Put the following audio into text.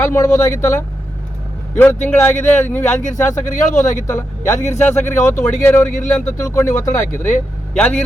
ಕಾಲ್ ಮಾಡ್ಬೋದಾಗಿತ್ತಲ್ಲ. 7 ತಿಂಗಳಾಗಿದೆ, ನೀವು ಯಾದಗಿರಿ ಶಾಸಕರಿಗೆ ಹೇಳ್ಬೋದಾಗಿತ್ತಲ್ಲ. ಯಾದಗಿರಿ ಶಾಸಕರಿಗೆ ಅವತ್ತು ವಡಿಗೇರಿ ಅವ್ರಿಗೆ ಇರಲಿ ಅಂತ ತಿಳ್ಕೊಂಡು ನೀವು ಒತ್ತಡ ಹಾಕಿದ್ರಿ. ಯಾದಗಿರಿ.